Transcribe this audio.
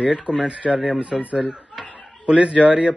ہیٹ کمنٹس چل رہے ہیں مسلسل۔ پولیس جا رہی ہے۔